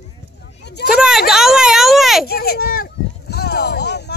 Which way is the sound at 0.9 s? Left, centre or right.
Centre.